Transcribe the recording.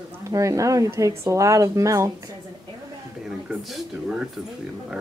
Right now he takes a lot of milk. Being a good steward of the environment.